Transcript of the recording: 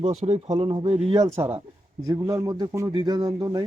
বছরেই ফলন হবে রিয়াল চারা, যেগুলোর মধ্যে কোনো দ্বিধাদ্বন্দ্ব নেই।